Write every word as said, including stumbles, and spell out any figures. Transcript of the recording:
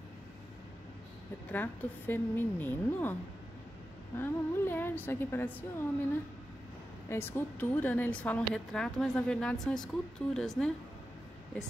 Retrato feminino? Ah, uma mulher, isso aqui parece homem, né? É escultura, né? Eles falam retrato, mas na verdade são esculturas, né? Esse